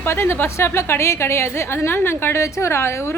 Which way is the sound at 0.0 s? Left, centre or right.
Left.